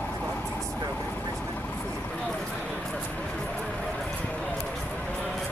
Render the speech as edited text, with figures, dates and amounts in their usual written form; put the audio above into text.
Det var tidsrøver.